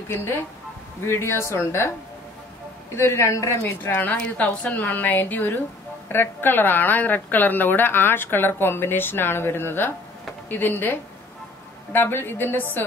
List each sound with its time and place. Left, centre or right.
0.1 s speech: left
3.0 s speech: left
3.8 s a woman's voice: left